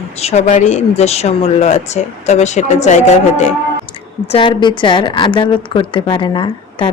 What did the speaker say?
সবারই নিজস্ব মূল্য আছে, তবে সেটা জায়গা ভেদে। যার বিচার আদালত করতে পারে না, তার।